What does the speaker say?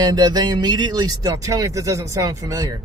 And they immediately, now tell me if this doesn't sound familiar.